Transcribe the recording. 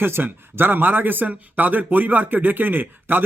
যারা মারা গেছেন তাদের পরিবারকে ডেকে এনে তাদের।